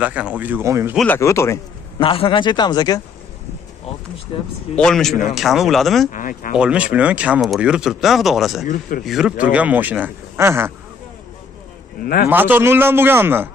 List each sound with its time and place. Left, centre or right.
0.0 s speech: centre
0.9 s a man's voice: centre
4.3 s speech: left
4.7 s speech: centre
6.1 s speech: left
6.5 s speech: centre
12.0 s speech: left
12.3 s speech: centre